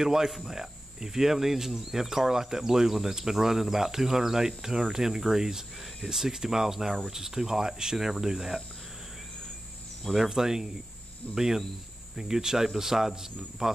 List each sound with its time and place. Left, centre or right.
0.0 s speech: centre
10.3 s speech: centre